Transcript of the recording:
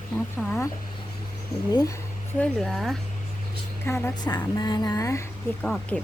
นะคะ หรือช่วยเหลือ ค่ารักษามานะพี่ก็เก็บ